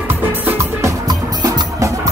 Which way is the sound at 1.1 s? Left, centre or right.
Right.